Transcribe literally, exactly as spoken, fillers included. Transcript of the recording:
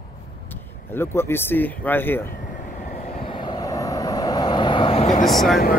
And look what we see right here. Look at this sign right.